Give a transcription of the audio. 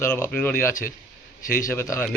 তারা বাপের বাড়ি আছে, সেই হিসাবে তারা।